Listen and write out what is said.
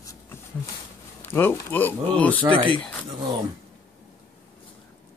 Whoa, whoa, a little sticky. A little.